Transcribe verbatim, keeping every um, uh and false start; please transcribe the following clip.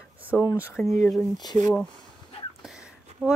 Солнышко, не вижу ничего.